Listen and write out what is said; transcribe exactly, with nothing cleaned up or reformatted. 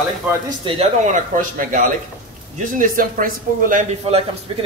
But at this stage, I don't want to crush my garlic. Using the same principle we learned before, like I'm speaking.